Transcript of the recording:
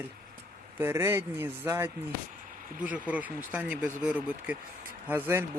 Передні, задні. В дуже хорошому стані, без вироботки. Газель.